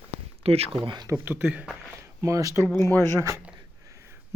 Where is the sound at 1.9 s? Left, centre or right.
Right.